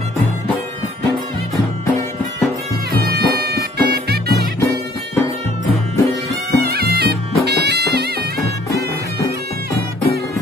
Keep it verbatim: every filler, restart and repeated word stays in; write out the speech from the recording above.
(no speech)